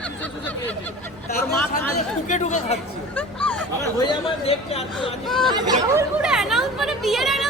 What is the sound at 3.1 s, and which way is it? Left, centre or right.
Hubbub, centre.